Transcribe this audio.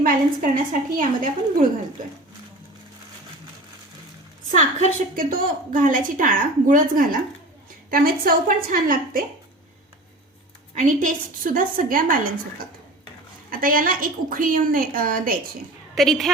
Balance करण्यासाठी यामध्ये आपण गूळ घालतोय. साखर शक्यतो घालायची टाळा, गुळच घाला, त्यामुळे चव पण छान लागते आणि टेस्टसुद्धा सगळ्या बॅलन्स होतात. आता याला एक उकळी येऊन द्यायची. तर इथे.